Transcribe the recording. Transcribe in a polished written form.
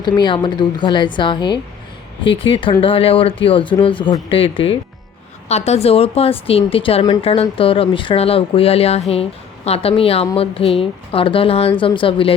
तुम्ही यामध्ये दूध घालायचं आहे. ही खीर थंड झाल्यावरती अजूनच घट्ट येते. आता जवळपास 3 ते 4 मिनिटांनंतर मिश्रणाला उकळी आली आहे. आता मी यामध्ये अर्धा लहान चमचा.